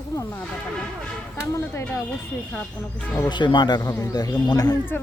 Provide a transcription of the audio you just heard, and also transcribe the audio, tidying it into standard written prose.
না ব্যাপার না। তার মানে তো এটা অবশ্যই খারাপ কোনো কিছু। অবশ্যই মার্ডার হবে, এটা এরকম মনে হয়।